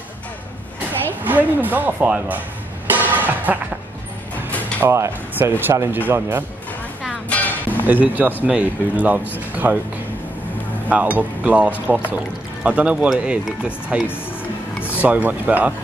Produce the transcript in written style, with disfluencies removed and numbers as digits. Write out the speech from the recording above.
Okay. You ain't even got a fiver. All right, so the challenge is on, yeah? I found. Is it just me who loves Coke out of a glass bottle? I don't know what it is, it just tastes so much better.